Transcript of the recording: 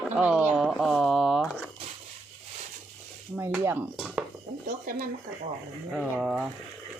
อ๋ออ๋อ ไม่เลี้ยง ฝนตกแต่มันก็ออก อ๋อ